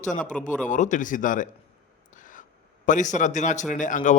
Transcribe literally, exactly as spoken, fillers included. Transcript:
ಪ್ರಭುರವರು ತಿಳಿಸಿದ್ದಾರೆ. ಪರಿಸರ ದಿನಾಚರಣೆ ಅಂಗವಾಗಿ.